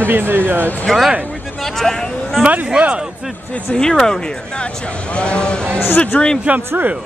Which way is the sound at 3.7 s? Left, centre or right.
Centre.